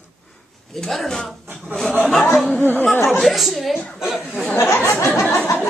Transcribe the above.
They better not. I'm on probation, eh?